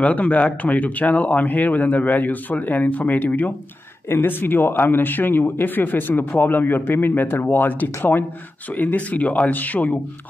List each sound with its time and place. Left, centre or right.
0.0 s speech: left